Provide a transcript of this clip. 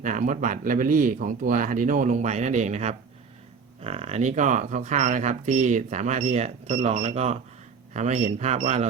Modbus library ของตัว Arduino ลงไปนั่นเองนะครับ อันนี้ก็คร่าวๆนะครับที่สามารถที่จะทดลองแล้วก็ ทำให้เห็นภาพว่าเรา